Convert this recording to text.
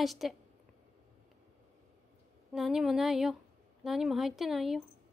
して。何もないよ。何も入ってないよ。